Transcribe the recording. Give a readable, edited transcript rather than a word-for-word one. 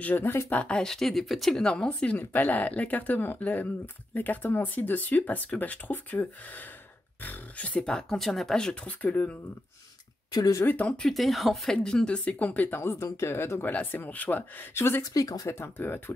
Je n'arrive pas à acheter des petits Lenormand si je n'ai pas la cartomancie dessus, parce que bah, je trouve que, je sais pas, quand il n'y en a pas, je trouve que le jeu est amputé en fait d'une de ses compétences. Donc voilà, c'est mon choix. Je vous explique en fait un peu